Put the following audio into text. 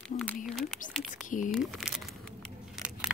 Little mirrors, that's cute.